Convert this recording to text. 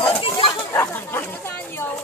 Ra nhiều.